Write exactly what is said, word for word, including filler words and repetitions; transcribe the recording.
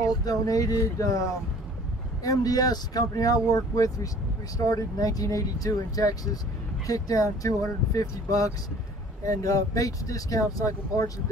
All donated. Um, M D S, company I work with, we, we started in nineteen eighty-two in Texas, kicked down two hundred fifty bucks, and uh, Bates Discount Cycle Parts.